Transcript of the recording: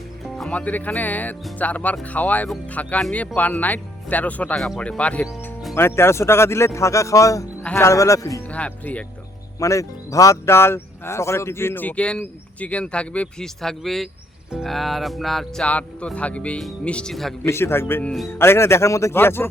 আমাদের এখানে চারবার খাওয়া এবং থাকা নিয়ে পার নাইট 1300 টাকা পড়ে পার হেড। মানে 1300 টাকা দিলে থাকা খাওয়া চার বেলা ফ্রি? হ্যাঁ, ফ্রি একদম। মানে ভাত, ডাল, সকালে tiffin, chicken chicken থাকবে, ফিশ থাকবে, আর আপনার চাট তো থাকবেই, মিষ্টি থাকবে। মিষ্টি থাকবে। আর এখানে দেখার মতো কি আছে? ভরপুর।